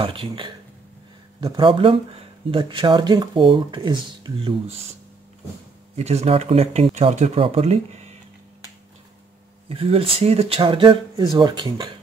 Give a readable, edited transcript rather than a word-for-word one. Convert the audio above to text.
Charging. The problem, the charging port is loose. It is not connecting charger properly. If you will see, the charger is working.